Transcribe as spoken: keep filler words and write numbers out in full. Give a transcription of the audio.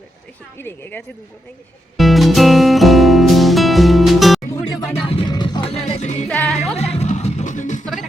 Heavy রেগে গেছে দুজনেই।